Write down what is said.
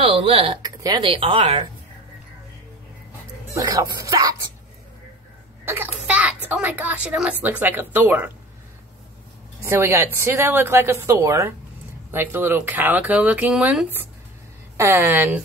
Oh, look. There they are. Look how fat. Look how fat. Oh my gosh, it almost looks like a Thor. So we got two that look like a Thor, like the little calico looking ones. And